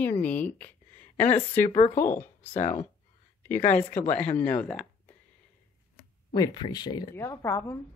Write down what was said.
Unique, and it's super cool. So if you guys could let him know that, we'd appreciate it. Do you have a problem?